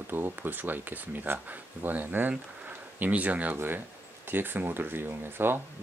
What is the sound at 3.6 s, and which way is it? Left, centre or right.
Speech, right.